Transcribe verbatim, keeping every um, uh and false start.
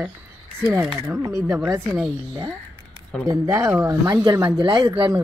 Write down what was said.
சினை வரும். இந்த முறை சினை இல்லை. இருந்தால் மஞ்சள் மஞ்சளாக இதுக்குள்ள.